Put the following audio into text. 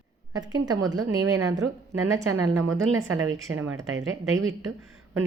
ಅದಕ್ಕಿಂತ ಮೊದಲು ನೀವೇನಾದರೂ ನನ್ನ ಚಾನಲ್ನ ಮೊದಲನೇ ಸಲ ವೀಕ್ಷಣೆ ಮಾಡ್ತಾಯಿದ್ರೆ ದಯವಿಟ್ಟು ಒಂದು